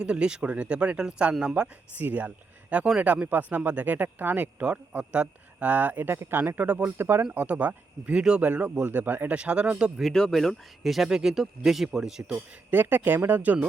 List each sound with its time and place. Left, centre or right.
0.0 s speech: centre; by 7.3 s right
7.3 s speech: right
8.1 s speech: centre
8.4 s speech: right
10.0 s speech: centre
12.7 s speech: right